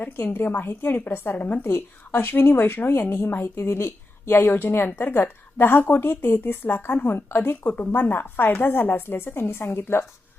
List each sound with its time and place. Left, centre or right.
0.0 s a woman's voice: left
3.6 s a woman's voice: left